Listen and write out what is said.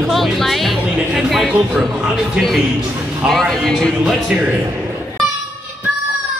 Colt Light and Michael from Huntington Beach. All right, you two, let's hear it.